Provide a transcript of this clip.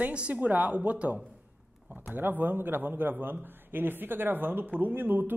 Sem segurar o botão. Ó, tá gravando, gravando, gravando. Ele fica gravando por 1 minuto.